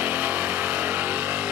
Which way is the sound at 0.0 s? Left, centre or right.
Right.